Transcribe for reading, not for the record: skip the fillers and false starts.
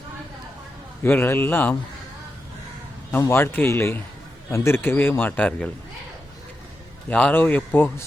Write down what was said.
இவர்களெல்லாம் நம் வாழ்க்கையிலே வந்திருக்கவே மாட்டார்கள். யாரோ எப்போ.